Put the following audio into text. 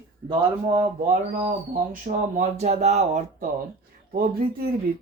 ধর্ম, বর্ণ, বংশ, মর্যাদা, অর্থ প্রভৃতির।